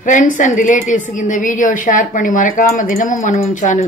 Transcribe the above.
Friends and ரிலேட்டிவ்ஸுக்கு இந்த video share பண்ணி மறக்காமல் தினமும் மனமும் சேனல்.